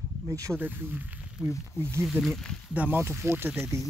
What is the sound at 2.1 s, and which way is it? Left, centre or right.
Speech, centre.